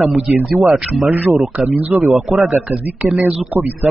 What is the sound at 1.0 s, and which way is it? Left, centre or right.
A man's voice, right.